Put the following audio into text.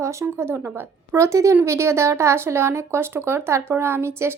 অসংখ্য ধন্যবাদ। প্রতিদিন ভিডিও দেওয়াটা আসলে অনেক কষ্টকর, তারপরে আমি চেষ্টা।